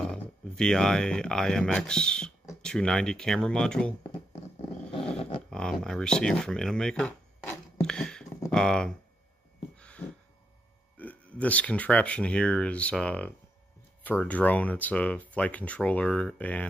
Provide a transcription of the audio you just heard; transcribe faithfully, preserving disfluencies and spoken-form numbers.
V I I M X two ninety camera module um, I received from InnoMaker. Uh, this contraption here is uh, for a drone. It's a flight controller and